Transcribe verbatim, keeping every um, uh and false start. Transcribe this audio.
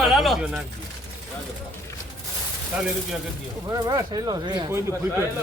હાલો. ચાલીસ રૂપિયા કરી દો. બરાબર, સહેલો છે. કોઈ ફૂટ્યો.